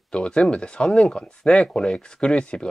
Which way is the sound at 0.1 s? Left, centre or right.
Centre.